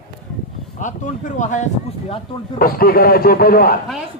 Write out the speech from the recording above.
आत तोंड फिरवा, हाय अशी कुस्ती, आत तोंड फिरवा. कुस्ती करायचे पैलवान. हाय अशी.